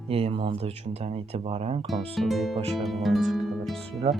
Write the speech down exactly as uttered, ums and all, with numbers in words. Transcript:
Yayımlandığı günden itibaren konusu ve başarılı oyuncu kadrosuyla.